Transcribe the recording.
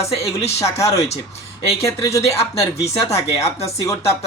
আছে, এগুলির শাখা রয়েছে। এই ক্ষেত্রে যদি আপনার ভিসা থাকে, আপনার সিগোর্তা।